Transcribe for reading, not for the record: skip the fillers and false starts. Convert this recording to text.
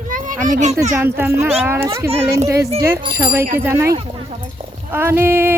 আমি কিন্তু জানতাম না। আর আজকে ভ্যালেন্টাইন্স ডে, সবাইকে জানাই অনেক।